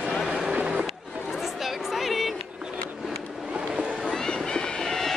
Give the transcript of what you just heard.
This is so exciting.